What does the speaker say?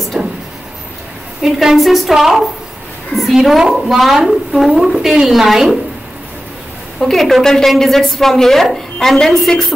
It consists of 0, 1, 2 till 9. Okay, total 10 digits from here, and then 6